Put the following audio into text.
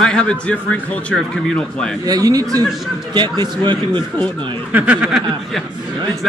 Might have a different culture of communal play. Yeah, you need to get this working with Fortnite and see what happens, right?